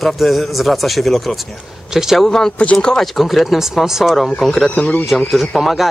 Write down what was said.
Naprawdę zwraca się wielokrotnie. Czy chciałby Pan podziękować konkretnym sponsorom, konkretnym ludziom, którzy pomagali?